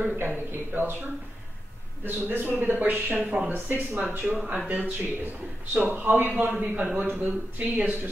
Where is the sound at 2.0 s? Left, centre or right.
Right.